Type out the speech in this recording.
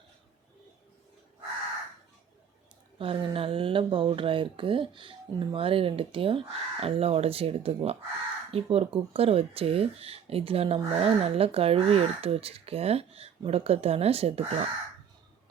பாருங்கள், நல்லா பவுட்ராயிருக்கு. இந்த மாதிரி ரெண்டுத்தையும் நல்லா உடச்சி எடுத்துக்கலாம். இப்போ ஒரு குக்கர் வச்சு இதில் நம்ம நல்லா கழுவி எடுத்து வச்சுருக்க முடக்கத்தானை சேர்த்துக்கலாம்.